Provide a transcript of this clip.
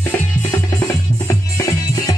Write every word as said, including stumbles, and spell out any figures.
(no speech)